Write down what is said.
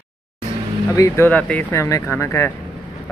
अभी 2023 में हमने खाना खाया।